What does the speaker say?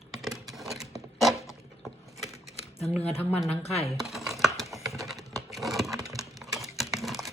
ทั้งเนื้อทั้งมันทั้งไข่